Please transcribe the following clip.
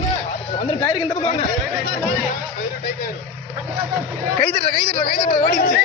வந்துரு, கயிறுக்கு இந்த பக்கம் வாங்க. கை தட்டுற, கை தட்டுற, கை தட்டுற, ஓடிடுச்சு.